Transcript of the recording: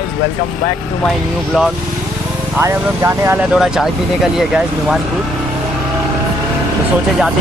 Welcome back to my new blog. आज हम लोग जाने वाले हैं थोड़ा चाय पीने के लिए गाइस नुमानपुर। तो सोचे जाते।